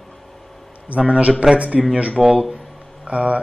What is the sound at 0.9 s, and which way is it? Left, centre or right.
Speech, right.